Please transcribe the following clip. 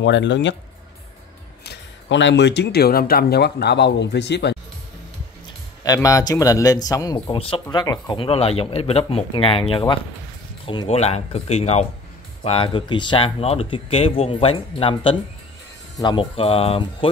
Model lớn nhất. Con này 19 triệu 500 nha bác, đã bao gồm phí ship rồi. Em chứng minh lên sóng một con sub rất là khủng, đó là dòng SPW 1000 nha các bác. Thùng gỗ lạng cực kỳ ngầu và cực kỳ sang, nó được thiết kế vuông vắn nam tính, là một khối.